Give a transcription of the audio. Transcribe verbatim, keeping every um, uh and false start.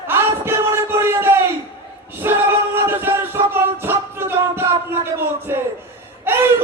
আজকে মনে করিয়ে দেই, সারা বাংলাদেশের সকল ছাত্র জনতা আপনাকে বলছে, এই।